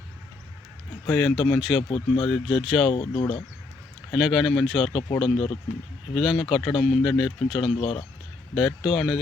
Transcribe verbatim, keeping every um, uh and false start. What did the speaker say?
పై ఎంత మంచిగా పోతుందో. అది జెర్సీ ఆవు దూడ అయినా కానీ మంచిగా అరకపోవడం జరుగుతుంది. ఈ విధంగా కట్టడం ముందే నేర్పించడం ద్వారా డైరెక్ట్ అనేది.